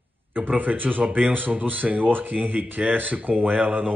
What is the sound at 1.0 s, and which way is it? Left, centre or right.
Speech, right.